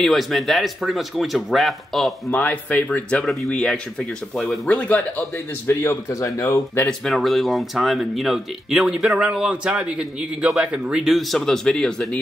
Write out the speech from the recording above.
Anyways, man, that is pretty much going to wrap up my favorite WWE action figures to play with. Really glad to update this video because I know that it's been a really long time, and you know, when you've been around a long time, you can go back and redo some of those videos that need